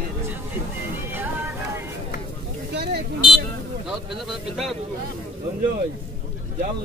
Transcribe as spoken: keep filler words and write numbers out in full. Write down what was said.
Sanjay.